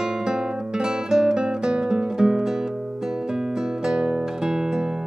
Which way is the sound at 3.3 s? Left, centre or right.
Centre.